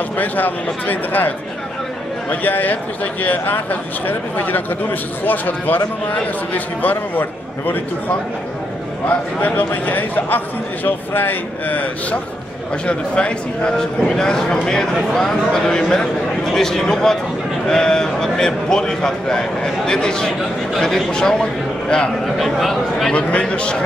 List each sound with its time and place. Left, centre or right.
0.2 s speech: left
2.4 s speech: left
9.8 s a man's voice: left; by 22.1 s centre
22.2 s a man's voice: centre
23.4 s a man's voice: centre